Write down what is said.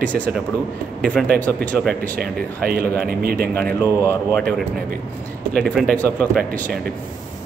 చేసేటప్పుడు different types of పిచ్లో practice చేయండి. హైలో కానీ, మీడియం కానీ, low or whatever it may be. ఇలా డిఫరెంట్ టైప్స్ ఆఫ్లో ప్రాక్టీస్ చేయండి.